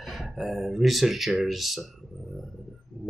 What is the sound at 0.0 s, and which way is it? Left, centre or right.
Speech, centre.